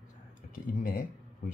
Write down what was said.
이렇게 잎맥.